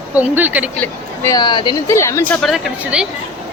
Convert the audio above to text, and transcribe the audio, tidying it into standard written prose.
பொங்கல் கிடைக்கல. அது என்னது, லெமன் சாப்பாடு தான் கிடைச்சது.